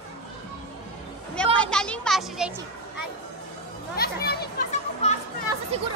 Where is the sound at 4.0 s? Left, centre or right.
Left.